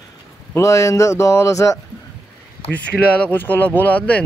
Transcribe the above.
Bular endi xudo xohlasa 100 kilolik qo'chqorlar bo'ladi-da.